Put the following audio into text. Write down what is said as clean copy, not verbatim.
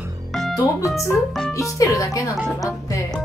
動物生きてるだけなんだなって。